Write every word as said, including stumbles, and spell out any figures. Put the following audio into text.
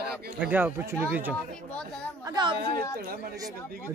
अग्गे आओ, पिच्छू निकली जा।